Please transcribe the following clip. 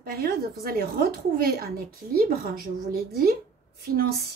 Période, vous allez retrouver un équilibre, je vous l'ai dit, financier.